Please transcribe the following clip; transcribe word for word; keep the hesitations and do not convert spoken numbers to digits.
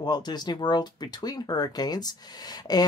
Walt Disney World between hurricanes. And